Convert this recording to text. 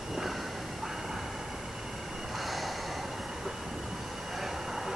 (no speech)